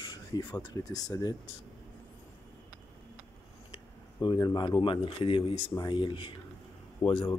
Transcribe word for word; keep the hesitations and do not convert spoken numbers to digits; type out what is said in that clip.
في فترة السادات. ومن المعلوم أن الخديوي إسماعيل وزوجته.